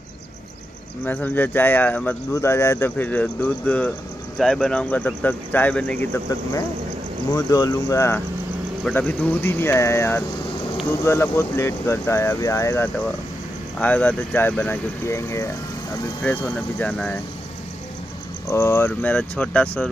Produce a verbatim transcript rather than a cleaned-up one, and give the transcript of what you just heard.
मैं समझा चाय मतलब दूध आ जाए तो फिर दूध चाय बनाऊंगा, तब तक चाय बनेगी तब तक मैं मुंह धो लूँगा। बट अभी दूध ही नहीं आया यार, दूध वाला बहुत लेट करता है। अभी आएगा तो आएगा तो चाय बना के पियेंगे। अभी फ्रेश होने भी जाना है। और मेरा छोटा सा।